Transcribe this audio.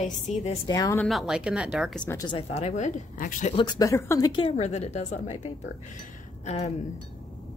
I see this down, I'm not liking that dark as much as I thought I would. Actually, it looks better on the camera than it does on my paper.